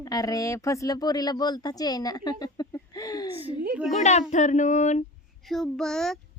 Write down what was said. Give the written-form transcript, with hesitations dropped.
अरे फसलं, पोरीला बोलताच ना. Good afternoon. शुभ.